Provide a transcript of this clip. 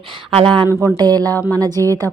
అలా అనుకుంటే ఎలా? మన జీవిత.